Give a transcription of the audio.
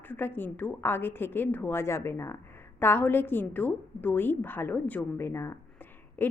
কিন্তু আগে থেকে ধোয়া যাবে না, তাহলে কিন্তু দই ভালো জমবে না।